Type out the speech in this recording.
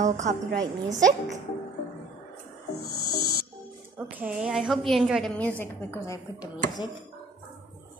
No copyright music. Okay, I hope you enjoy the music because I put the music.